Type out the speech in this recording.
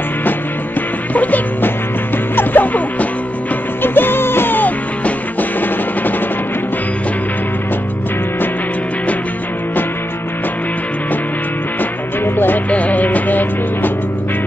Poor stick! Out of tofu! I'm dead! A little black guy with that.